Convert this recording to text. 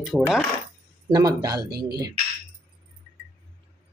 थोड़ा नमक डाल देंगे।